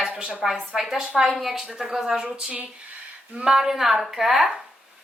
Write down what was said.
Proszę Państwa. I też fajnie, jak się do tego zarzuci marynarkę.